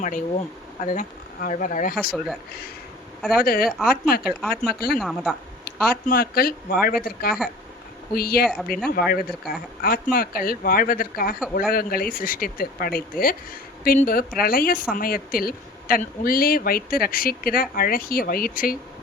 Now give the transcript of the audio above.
அடைவோம். அதுதான் ஆழ்வார் அழகாக சொல்கிறார். அதாவது ஆத்மாக்கள், ஆத்மாக்கள்னா நாம தான். ஆத்மாக்கள் வாழ்வதற்காக, உய்ய அப்படின்னா வாழ்வதற்காக, ஆத்மாக்கள் வாழ்வதற்காக உலகங்களை சிருஷ்டித்து படைத்து பின்பு பிரளய சமயத்தில் தன் உள்ளே வைத்து ரட்சிக்கிற அழகிய வயிற்றை.